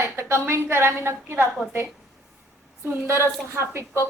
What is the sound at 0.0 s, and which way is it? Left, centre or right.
A woman's voice, right.